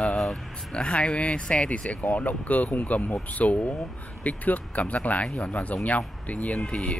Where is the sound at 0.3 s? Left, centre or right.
Left.